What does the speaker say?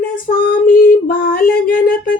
Swamy Balaganapathi.